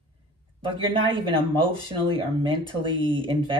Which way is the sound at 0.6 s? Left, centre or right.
Centre.